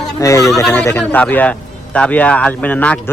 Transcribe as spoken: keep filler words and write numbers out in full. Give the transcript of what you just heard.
এই যে দেখেন, এই দেখেন, তাবিয়া, তাবিয়া আসবে না, নাক।